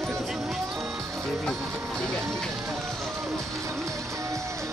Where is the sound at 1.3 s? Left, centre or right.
Centre.